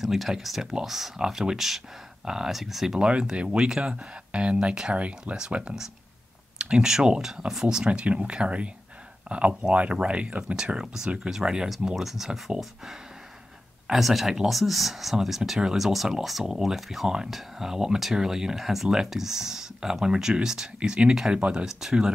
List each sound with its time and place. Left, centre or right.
0.0 s speech: centre
3.0 s speech: right; by 12.9 s centre
13.9 s speech: centre